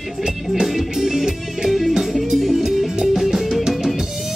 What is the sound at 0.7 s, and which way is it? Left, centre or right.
Music, centre.